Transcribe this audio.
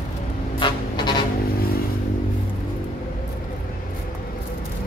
(no speech)